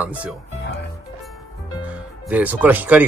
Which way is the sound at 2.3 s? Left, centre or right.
Centre.